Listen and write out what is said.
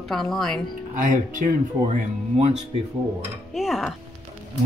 Online. I have tuned for him once before. Yeah.